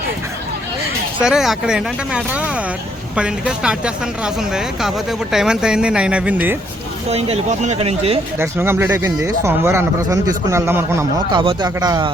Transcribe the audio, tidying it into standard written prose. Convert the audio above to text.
సరే, అక్కడ ఏంటంటే మ్యాటర్ 10ంటికే స్టార్ట్ చేస్తాను రాసుంది. కాకపోతే ఇప్పుడు టైం ఎంత అయింది? 9 అయింది. సో ఇంక వెళ్ళిపోతున్నాం ఇక్కడ నుంచి. దర్శనం కంప్లీట్ అయిపోయింది. సోమవారం అన్నప్రసాదం తీసుకుని వెళ్దాం అనుకున్నాము. కాకపోతే అక్కడ